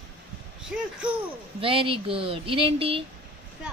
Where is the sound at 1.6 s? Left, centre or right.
Centre.